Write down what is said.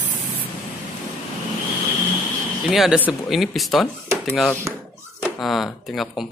Ini ada sebuah, ini piston, tinggal pompa.